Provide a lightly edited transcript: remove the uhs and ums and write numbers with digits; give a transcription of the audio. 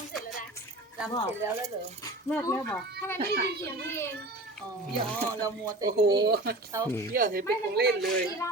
รำเสร็จแล้วแล้วเหรอ เลิกแล้วบอก ทำไมไม่ได้ยินเสียงเพลง อ๋อ เรามัวแต่ โอ้โห เขา เยี่ยเห็นเป็นของเล่นเลย